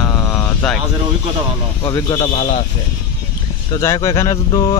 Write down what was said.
যাই, কাজের অভিজ্ঞতা ভালো। অভিজ্ঞতা ভালো আছে। তো যাই হোক, এখানে যদি।